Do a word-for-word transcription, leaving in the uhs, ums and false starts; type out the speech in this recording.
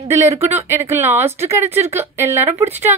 இதுல இருக்கணும். எனக்கு லாஸ்ட் கிடைச்சிருக்கு. எல்லாரும் பிடிச்சிட்டாங்க.